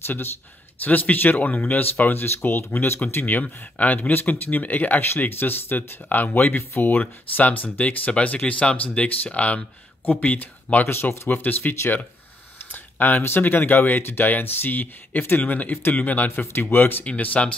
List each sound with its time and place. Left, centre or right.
0.0 s speech: left
0.7 s speech: left
2.2 s speech: left
10.9 s speech: left
11.2 s speech: left
12.7 s a sound: left
13.2 s speech: left
17.0 s speech: left